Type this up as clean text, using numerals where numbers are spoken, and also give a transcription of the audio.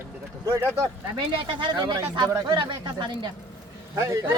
দইটা ধর। রাবেন একটা সারে দেন, একটা সার ওই রাবে একটা সারিন। হ্যাঁ।